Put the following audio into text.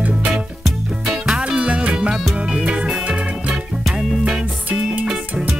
I love my brothers and my sisters.